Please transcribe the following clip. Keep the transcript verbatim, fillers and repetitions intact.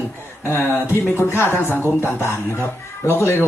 เอ่อที่มีคุณค่าทางสังคมต่างๆนะครับ เราก็เลย